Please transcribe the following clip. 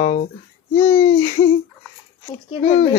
ये।